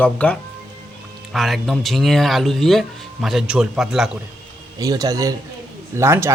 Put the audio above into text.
দবগা আর একদম ঝিঙে আলু দিয়ে মাছের ঝোল পাতলা করে। এই হচ্ছে আজকের লাঞ্চ।